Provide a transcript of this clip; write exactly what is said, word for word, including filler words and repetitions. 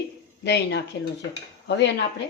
દહીં નાખેલું છે. હવે એને આપણે.